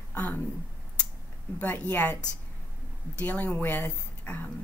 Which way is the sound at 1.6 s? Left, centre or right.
Centre.